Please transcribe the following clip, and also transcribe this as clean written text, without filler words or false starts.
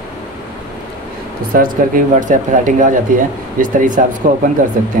तो सर्च करके भी व्हाट्सएप सेटिंग आ जाती है। इस तरीके से आप इसको ओपन कर सकते हैं।